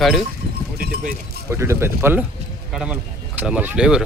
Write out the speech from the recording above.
కాడు? 1.75. 1.75. పళ్ళు? కడమలు. కడమల. ఫ్లేవర్.